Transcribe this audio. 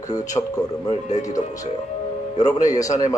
그 첫 걸음을 내딛어 보세요. 여러분의 예산에